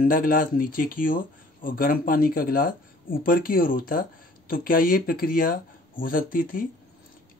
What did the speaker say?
ठंडा गिलास नीचे की ओर और गर्म पानी का गिलास ऊपर की ओर होता तो क्या ये प्रक्रिया हो सकती थी?